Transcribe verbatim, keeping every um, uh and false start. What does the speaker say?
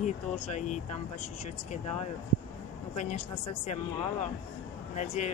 Тоже ей там по чуть-чуть кидаю. Ну, конечно, совсем мало. Надеюсь.